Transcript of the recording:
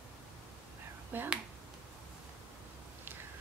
Very well.